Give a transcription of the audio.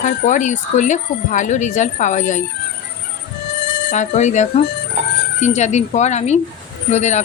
পর ইউজ করলে খুব ভালো রেজাল্ট পাওয়া যায়। তারপরেই দেখো 3-4 দিন পর আমি রোদে।